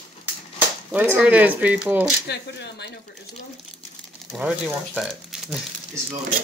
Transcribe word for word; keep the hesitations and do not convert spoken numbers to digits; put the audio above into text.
Well, there it is, people. Can I put it on mine over Isabel? Why would you want that? Isabel.